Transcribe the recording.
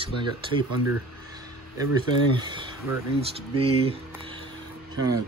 I got tape under everything where it needs to be. Kind of